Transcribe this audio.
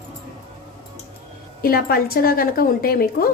ఇలా పల్చగా కనుక ఉంటే మీకు